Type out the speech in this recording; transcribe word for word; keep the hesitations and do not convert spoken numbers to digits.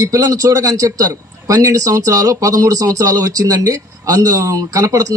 ఈ పిల్లను చూడగానే చెప్తారు, పన్నెండు సంవత్సరాలు పదమూడు సంవత్సరాలు వచ్చిందండి, అందు కనపడుతుంది.